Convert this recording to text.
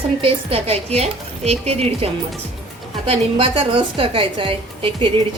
लसूण पेस्ट टाकायची आहे 1 ते 1.5 चम्मच. आता निंबाचा रस टाकायचा आहे 1 ते 1.5.